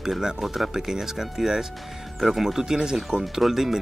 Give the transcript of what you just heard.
Pierda otras pequeñas cantidades, pero como tú tienes el control de inventario.